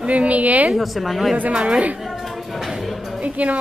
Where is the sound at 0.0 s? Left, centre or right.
Right.